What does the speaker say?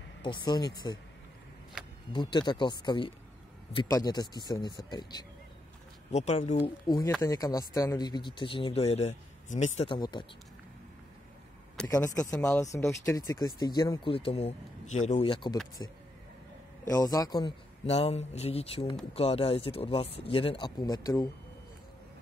Po silnici, buďte tak laskaví, vypadněte z té silnice pryč. Opravdu uhněte někam na stranu, když vidíte, že někdo jede, zmizte tam odtaď. Teďka dneska jsem málem dal 4 cyklisty jenom kvůli tomu, že jedou jako blbci. Jo, zákon nám, řidičům, ukládá jezdit od vás 1,5 metru.